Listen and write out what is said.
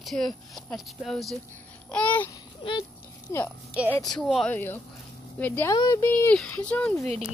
That's Bowser. No, it's Wario. But that would be his own video.